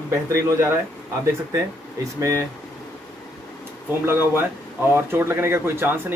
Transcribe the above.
बेहतरीन हो जा रहा है। आप देख सकते हैं इसमें फोम लगा हुआ है और चोट लगने का कोई चांस नहीं।